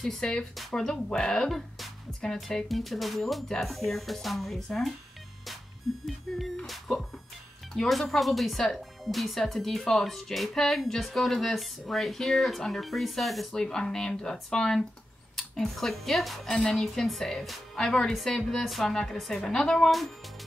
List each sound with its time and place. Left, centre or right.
0.0 s a woman's voice: centre
0.8 s a woman's voice: centre
6.0 s speech: centre
6.6 s music: centre
7.9 s a woman's voice: centre
13.5 s a woman's voice: centre